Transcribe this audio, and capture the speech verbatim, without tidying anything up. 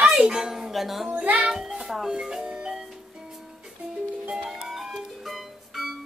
Yung buong ganon. Katakot.